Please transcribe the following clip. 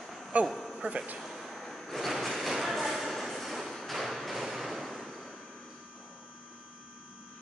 Oh, perfect.